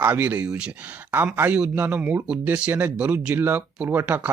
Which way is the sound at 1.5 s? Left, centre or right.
Centre.